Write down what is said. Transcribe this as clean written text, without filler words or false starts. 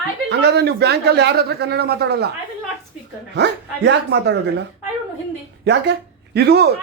ಹಂಗಾದ್ರೆ ನೀವು ಬ್ಯಾಂಕಲ್ಲಿ ಯಾರ ಹತ್ರ ಕನ್ನಡ ಮಾತಾಡಲ್ಲ? I will not speak Kannada. ಯಾಕೆ ಮಾತಾಡೋದಿಲ್ಲ? I don't know Hindi. ಯಾಕೆ ಇದು?